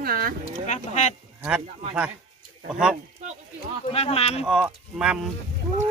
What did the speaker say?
Hạt, hạt, ប្រហុក ម៉ាំ ម៉ាំ។